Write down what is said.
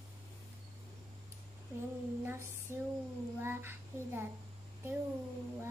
Min nafsin wahidatin.